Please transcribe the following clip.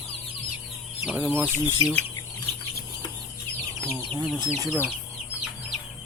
Laki ng mga sisiw. Oh, ayan, nasan sila.